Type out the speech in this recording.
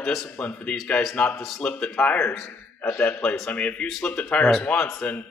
Discipline for these guys not to slip the tires at that place. I mean, if you slip the tires once, then